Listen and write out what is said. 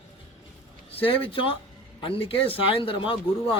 சேவிச்சோம். அன்னைக்கே சாயந்தரமாக குருவா.